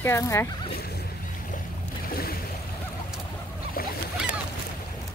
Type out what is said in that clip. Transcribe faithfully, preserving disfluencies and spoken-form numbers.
Trơn rồi.